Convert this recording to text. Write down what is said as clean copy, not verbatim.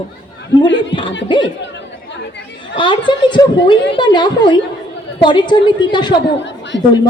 মনে থাকবে? আর যা কিছু হই বা না হই, পরের জন্মে তিতাস হব, দোলমা।